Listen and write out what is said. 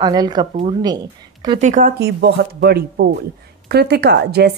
अनिल कपूर ने कृतिका की बहुत बड़ी पोल। कृतिका जैसे।